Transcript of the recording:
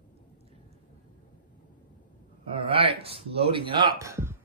All right, it's loading up.